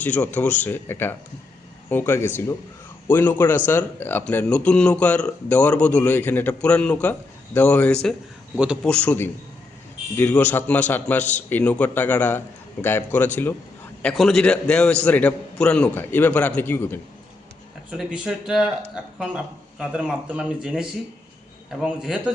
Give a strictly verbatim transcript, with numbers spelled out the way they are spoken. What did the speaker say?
অর্থবর্ষে একটা নৌকা গেছিল, ওই নৌকাটা স্যার আপনার নতুন নৌকার দেওয়ার বদলে এখানে একটা পুরান নৌকা দেওয়া হয়েছে গত পরশু দিন। দীর্ঘ সাত মাস আট মাস এই নৌকার টাকাটা গায়েব করা ছিল, এখনও যেটা দেওয়া হয়েছে স্যার এটা পুরান নৌকা। এ ব্যাপারে আপনি কী করবেন? অ্যাকচুয়ালি বিষয়টা এখন আপনাদের মাধ্যমে আমি জেনেছি এবং যেহেতু।